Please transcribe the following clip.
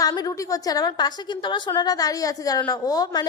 আমি রুটি করছি আর আমার পাশে কিন্তু আমার সোনাটা দাঁড়িয়ে আছে, জানো না, ও মানে।